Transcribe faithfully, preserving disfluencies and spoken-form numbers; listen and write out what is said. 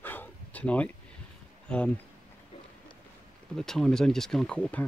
Tonight, um, but the time is only just gone quarter past.